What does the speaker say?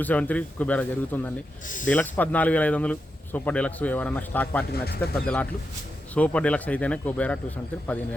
273 కుబేరా జరుగుతుందండి. Deluxe 14,500. Super deluxe ఎవరైనా stock పార్టీకి నచ్చితే పెద్ద లాట్లు. సూపర్ డీలక్స్ అయితేనే కుబేరా 273 15,000.